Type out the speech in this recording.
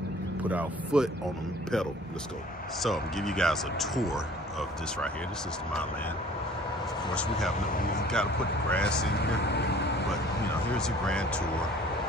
Put our foot on the pedal. Let's go. So I'm gonna give you guys a tour of this right here. This is my land. Of course, we got to put the grass in here, but you know, here's a grand tour.